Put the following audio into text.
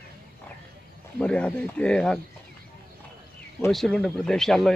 మరి అదైతే ఆ వైశ్యులు ఉండే ప్రదేశాల్లో.